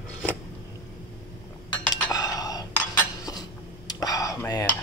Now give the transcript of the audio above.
Oh man.